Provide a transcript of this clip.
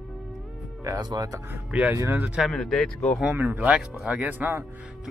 Yeah, that's what I thought. But yeah, you know, it's a time of the day to go home and relax, but I guess not.